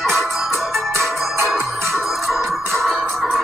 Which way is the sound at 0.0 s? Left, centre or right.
Centre.